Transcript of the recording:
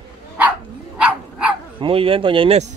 Muy bien, doña Inés.